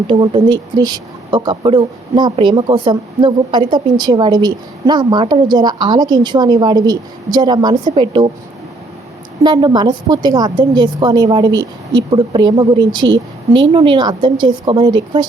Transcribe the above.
అంటూ ఉంటుంది. క్రిష్, ఒకప్పుడు నా ప్రేమ కోసం నువ్వు పరితపించేవాడివి, నా మాటలు జర ఆలకించు అనేవాడివి, జర మనసు పెట్టు, నన్ను మనస్ఫూర్తిగా అర్థం చేసుకో అనేవాడివి. ఇప్పుడు ప్రేమ గురించి నిన్ను నేను అర్థం చేసుకోమని రిక్వెస్ట్.